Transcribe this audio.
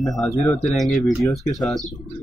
में हाजिर होते रहेंगे वीडियोस के साथ।